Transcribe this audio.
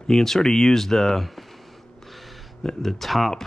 You can sort of use the top